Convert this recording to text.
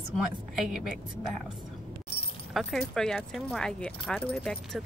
Once I get back to the house. Okay, so y'all tell me why I get all the way back to